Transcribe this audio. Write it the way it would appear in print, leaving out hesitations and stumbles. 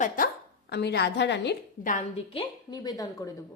পাতা আমি রাধারানীর ডান দিকে নিবেদন করে দেবো।